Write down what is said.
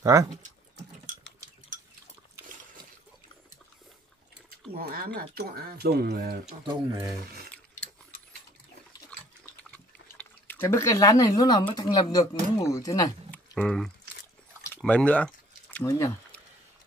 Hả? Ngon ám là tung à. Tung này. Tung này. Chả biết cái lá này lúc nào mới thành lập được, nó ngủ thế này. Ừ. Mấy nữa. Mới nhỉ.